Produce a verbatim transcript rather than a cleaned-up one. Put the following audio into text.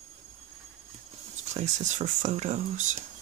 This place is for photos.